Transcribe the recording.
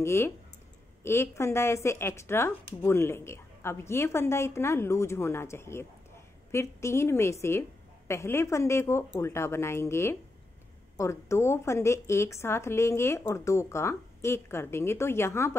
एक फंदा ऐसे एक्स्ट्रा बुन लेंगे। अब ये फंदा इतना लूज होना चाहिए। फिर 3 में से पहले फंदे को उल्टा बनाएंगे और 2 फंदे एक साथ लेंगे और 2 का एक कर देंगे। तो यहाँ पर।